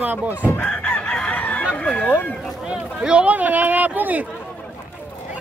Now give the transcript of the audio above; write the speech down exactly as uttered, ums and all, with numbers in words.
Mga boss. Vlog mo yun? Ayoko, nangangabong eh.